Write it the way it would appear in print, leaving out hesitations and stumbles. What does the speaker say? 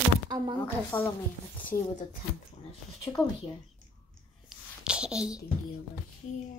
Among Us. Okay, follow me. Let's see what the 10th one is. Let's check over here. Okay. Thingy over here.